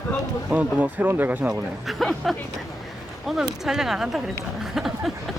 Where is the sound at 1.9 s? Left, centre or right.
Centre.